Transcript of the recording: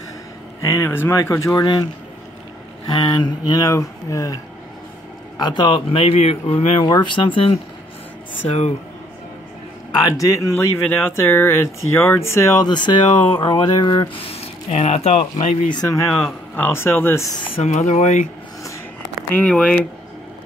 And it was Michael Jordan. And, you know, I thought maybe it would have been worth something. So I didn't leave it out there at the yard sale to sell or whatever. And I thought maybe somehow I'll sell this some other way. Anyway,